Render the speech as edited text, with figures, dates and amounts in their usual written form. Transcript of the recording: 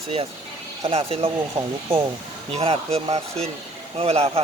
เซียส ขนาดเส้นรอบวงของลูกโป่งมีขนาดเพิ่มมากขึ้นเมื่อเวลาผ่าน